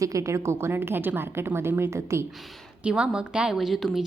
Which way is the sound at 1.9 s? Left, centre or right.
Right.